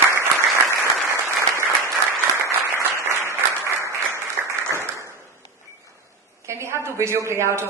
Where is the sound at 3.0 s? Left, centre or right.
Right.